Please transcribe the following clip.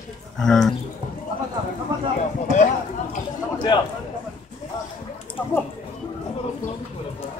Ha.